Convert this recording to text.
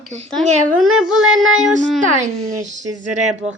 Так? Ні, вони були найостанніші з рибок.